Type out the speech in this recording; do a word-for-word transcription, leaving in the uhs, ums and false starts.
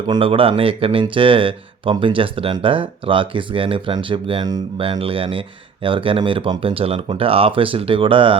కాకుండా కూడా అన్నయ్య ఇక్కడి నుంచే పంపించేస్తాడంట. రాఖీస్ కానీ, ఫ్రెండ్షిప్ బ్యాండ్లు కానీ ఎవరికైనా మీరు పంపించాలనుకుంటే ఆ ఫెసిలిటీ కూడా.